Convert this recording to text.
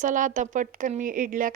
चला आता पटकन मी इडल्या.